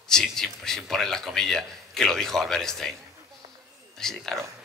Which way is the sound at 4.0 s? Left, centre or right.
Centre.